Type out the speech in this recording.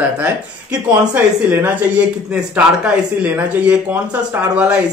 रहता है कि कौन सा एसी लेना चाहिए, कितने स्टार का एसी लेना चाहिए, कौन सा स्टार वाला।